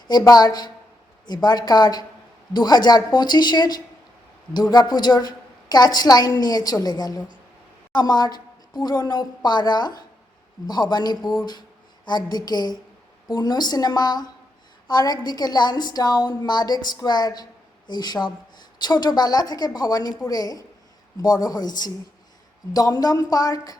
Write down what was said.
এবারকার 2025-এর দুর্গাপুজোর catch line নিয়ে চলে গেল। আমার পুরনো পাড়া ভবানীপুর, একদিকে পূর্ণ সিনেমা আর একদিকে ল্যান্সডাউন, ম্যাডক্স স্কোয়ার, এইসব। ছোটোবেলা থেকে ভবানীপুরে বড় হয়েছি। দমদম পার্ক।